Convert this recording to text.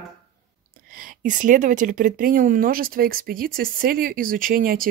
Исследователь предпринял множество экспедиций с целью изучения.